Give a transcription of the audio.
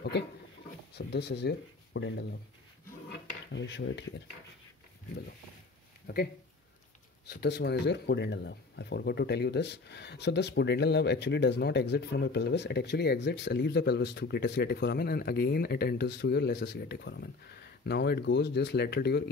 Okay, so this is your pudendal nerve. I will show it here below. Okay, so this one is your pudendal nerve. I forgot to tell you this. So this pudendal nerve actually does not exit from your pelvis. It actually exits, leaves the pelvis through greater sciatic foramen, and again it enters through your lesser sciatic foramen. Now it goes just lateral to your